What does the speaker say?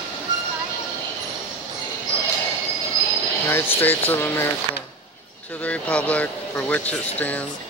United States of America, to the republic for which it stands,